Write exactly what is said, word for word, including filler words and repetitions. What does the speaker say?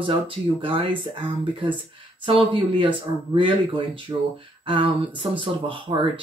Out to you guys, um, because some of you Leos are really going through um, some sort of a hard.